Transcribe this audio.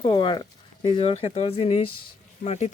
আর নিজর ক্ষেতর জিনিস মাটিত।